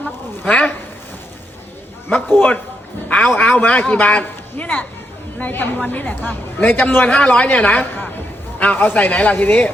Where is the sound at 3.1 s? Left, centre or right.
Left.